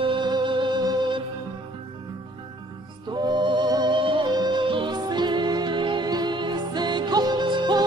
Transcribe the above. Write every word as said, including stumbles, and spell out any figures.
Stå opp og se, se godt på.